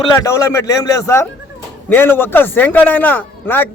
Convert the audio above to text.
ఊర్లో డెవలప్మెంట్ ఏం లేదు సార్. నేను ఒక్క సెంకడైనా నాకు.